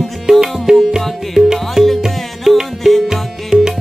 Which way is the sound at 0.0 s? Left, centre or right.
Centre.